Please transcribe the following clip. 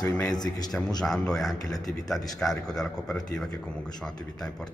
I mezzi che stiamo usando e anche le attività di scarico della cooperativa, che comunque sono attività importanti.